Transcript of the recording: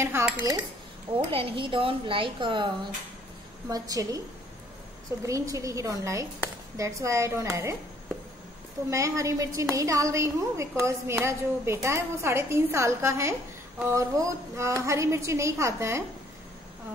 And half years old and he don't like much chili, so green chili he don't like, that's why I don't add it. तो मैं हरी मिर्ची नहीं डाल रही हूँ because मेरा जो बेटा है वो 3.5 साल का है और वो हरी मिर्ची नहीं खाता है।